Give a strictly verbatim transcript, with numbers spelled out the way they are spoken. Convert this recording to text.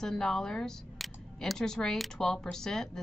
dollars. Interest rate twelve percent.